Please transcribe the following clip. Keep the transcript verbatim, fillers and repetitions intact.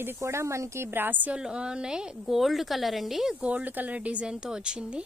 ఇది కూడా మనకి బ్రాసియోలోనే గోల్డ్ కలర్ అండి, gold colour design తో వచ్చింది.